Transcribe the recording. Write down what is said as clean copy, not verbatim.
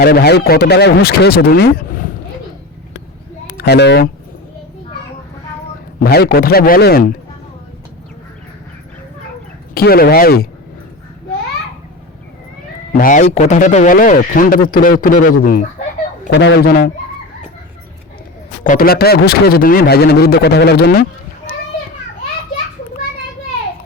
আরে ভাই, কত টাকা ঘুষ খেয়েছো তুমি? হ্যালো ভাই, কথাটা বলেন। কি হলো ভাই? ভাই কথাটা তো বলো, ফোনটা তো তুলে তুলে রয়েছো তুমি, কথা বলছো না। কত লাখ টাকা ঘুষ খেয়েছো তুমি ভাইজানের বিরুদ্ধে কথা বলার জন্য?